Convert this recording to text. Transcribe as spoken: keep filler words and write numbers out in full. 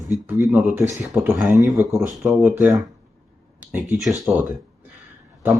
Відповідно до тих всіх патогенів використовувати які частоти. Там.